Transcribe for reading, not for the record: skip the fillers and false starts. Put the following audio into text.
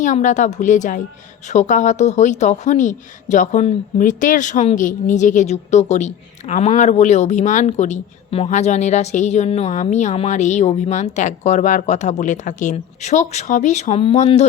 আমরা তা ভুলে যাই। শোকাহত হই তখনই যখন মৃতের সঙ্গে নিজেকে যুক্ত করি, আমার বলে অভিমান করি। মহাজনেরা সেই জন্য আমি আমার এই অভিমান ত্যাগ করবার কথা বলে থাকেন। শোক সবই সম্বন্ধ।